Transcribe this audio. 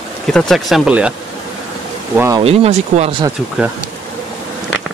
Kita cek sampel ya. Wow, ini masih kuarsa juga.